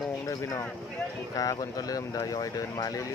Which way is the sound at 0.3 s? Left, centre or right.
Left.